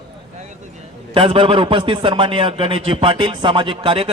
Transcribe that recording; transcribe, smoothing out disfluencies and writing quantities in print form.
त्याचबरोबर उपस्थित सन्माननीय गणेशजी पाटील, सामाजिक कार्यकर्ते.